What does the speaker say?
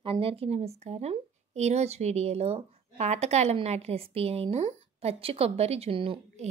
అందరికీ నమస్కారం. ఈరోజు వీడియోలో పాతకాలం నాటి రెసిపీ అయిన పచ్చి కొబ్బరి జున్ను.